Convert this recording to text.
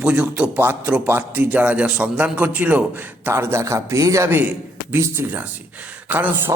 উপযুক্ত পাত্র পাত্রী যারা যা সন্ধান করছিল তার দেখা পেয়ে যাবে বৃশ্চিক রাশি। কারণ।